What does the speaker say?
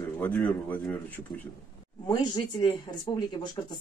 Владимиру Владимировичу Путину. Мы, жители Республики Башкортостан,